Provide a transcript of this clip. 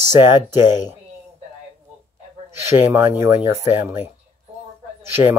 Sad day. Shame on you and your family. Shame.